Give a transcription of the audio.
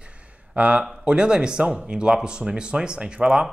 Olhando a emissão, indo lá para o Suno Emissões, a gente vai lá.